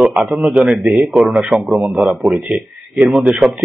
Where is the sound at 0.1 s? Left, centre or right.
Centre.